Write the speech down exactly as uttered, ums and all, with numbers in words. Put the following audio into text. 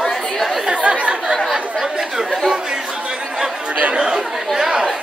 For dinner.